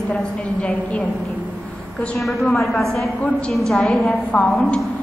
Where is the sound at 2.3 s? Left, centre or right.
Centre.